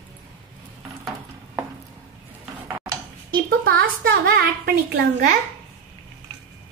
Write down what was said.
இப்போ பாஸ்தாவை ஆட் பண்ணிக்கலாங்க.